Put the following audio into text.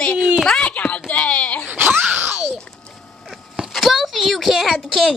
My candy! Hey! Both of you can't have the candy.